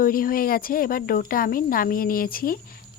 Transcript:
তৈরি হয়ে গেছে। এবার ডোটা আমি নামিয়ে নিয়েছি।